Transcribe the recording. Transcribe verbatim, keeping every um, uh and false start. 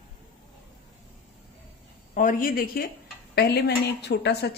और ये देखिए, पहले मैंने एक छोटा सा